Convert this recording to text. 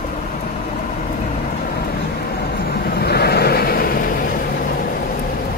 (no speech)